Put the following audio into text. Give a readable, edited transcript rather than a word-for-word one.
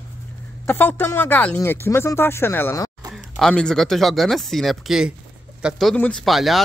Tá faltando uma galinha aqui, mas eu não tô achando ela, não. Amigos, agora eu tô jogando assim, né? Porque tá todo mundo espalhado.